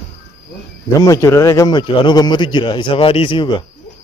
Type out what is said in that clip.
Gammachuu raree gammachuu anuu gammatu jira isa faa dhiisii ugaa.